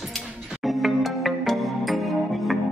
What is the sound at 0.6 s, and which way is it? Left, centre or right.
Music, centre.